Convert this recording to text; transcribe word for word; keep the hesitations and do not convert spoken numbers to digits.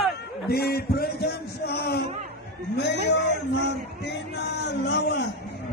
The presence of Mayor Martina Lawa.